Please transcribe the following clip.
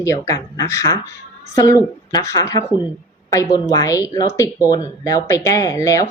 เดียวกันนะคะ สรุปนะคะ ถ้าคุณไปบนไว้แล้วติดบนแล้วไปแก้แล้ว